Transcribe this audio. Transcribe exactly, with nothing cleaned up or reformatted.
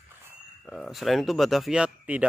Selain itu Batavia tidak